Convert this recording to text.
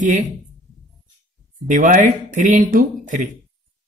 Divide 3 into 3।